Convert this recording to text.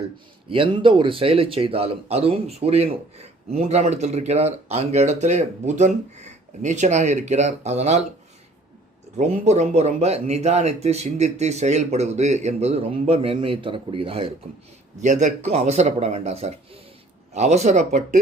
எந்த ஒரு செயலை செய்தாலும், அதுவும் சூரியன் மூன்றாம் இடத்தில் இருக்கிறார், அங்கே இடத்துல புதன் நீச்சனாக இருக்கிறார். அதனால் ரொம்ப ரொம்ப ரொம்ப நிதானித்து சிந்தித்து செயல்படுவது என்பது ரொம்ப மேன்மையை தரக்கூடியதாக இருக்கும். எதற்கும் அவசரப்பட வேண்டாம் சார். அவசரப்பட்டு.